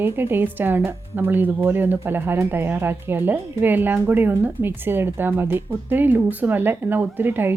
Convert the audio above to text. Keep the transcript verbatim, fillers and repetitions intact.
ടേസ്റ്റാണ് നമ്മൾ ഇതുപോലെ ഒന്ന് പലഹാരം തയ്യാറാക്കിയാൽ. ഇവയെല്ലാം കൂടി ഒന്ന് മിക്സ് ചെയ്തെടുത്താൽ മതി. ഒത്തിരി ലൂസുമല്ല, എന്നാൽ ഒത്തിരി ടൈറ്റ്.